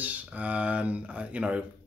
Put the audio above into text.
And you know,